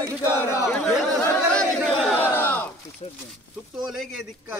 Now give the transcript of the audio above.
ಸುತ್ತೋಲೆಗೆ ಧಿಕ್ಕಾರ.